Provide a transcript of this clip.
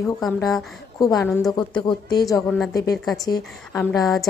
হোক, আমরা খুব আনন্দ করতে করতে জগন্নাথ দেবের কাছে আমরা।